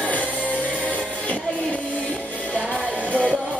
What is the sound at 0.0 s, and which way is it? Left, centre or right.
Music, left.